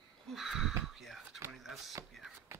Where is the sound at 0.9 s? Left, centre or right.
Centre.